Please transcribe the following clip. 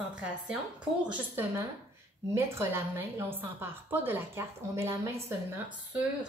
Concentration pour justement mettre la main, là on ne s'empare pas de la carte, on met la main seulement sur